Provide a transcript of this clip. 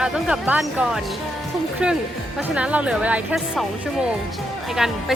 เราต้องกลับบ้านก่อนทุ่มครึ่ง เพราะฉะนั้นเราเหลือเวลาแค่ 2 ชั่วโมง ในการไป